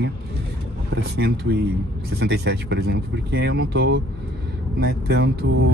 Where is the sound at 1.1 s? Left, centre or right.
Right.